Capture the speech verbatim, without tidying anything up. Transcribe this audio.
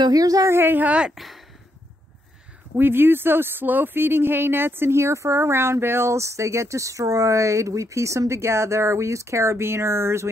So here's our hay hut. We've used those slow feeding hay nets in here for our round bales. They get destroyed. We piece them together. We use carabiners. We